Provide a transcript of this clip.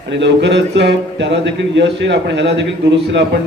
आणि लवकरच त्याला देखील यश येईल. आपण ह्याला देखील दुरुस्तीला आपण.